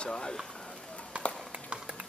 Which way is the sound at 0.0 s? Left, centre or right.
Left.